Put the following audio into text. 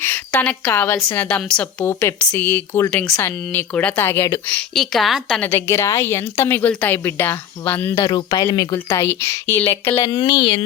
తనకు కావాల్సిన Thums Up, Pepsi, cool drinks అన్నీ కూడా తాగాడు. ఇక తన దగ్గర ఎంత మిగులుతాయి బిడ్డ? 100 రూపాయలు మిగులుతాయి. ఈ లెక్కలన్నీ.